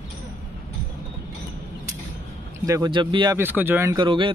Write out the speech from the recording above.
देखो जब भी आप इसको ज्वाइन करोगे।